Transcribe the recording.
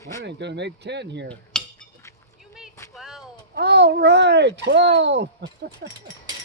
I ain't gonna make 10 here. You made 12. All right, 12.